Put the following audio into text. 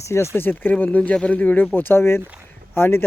जास्तीत जास्त शेतकरी बंधूंच्यापर्यंत व्हिडिओ पोचावेत आणि.